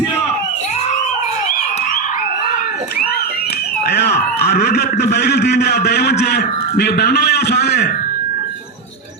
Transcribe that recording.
అయ్యా, ఆ రోడ్లో పెట్టిన బైకులు తీయండి. ఆ దయవుంచి మీకు దండమయ్యా స్వామి.